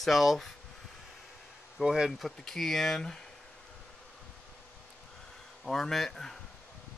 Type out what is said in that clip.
Itself. Go ahead and put the key in, arm it.